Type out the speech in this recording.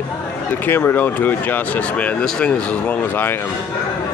The camera don't do it justice, man. This thing is as long as I am.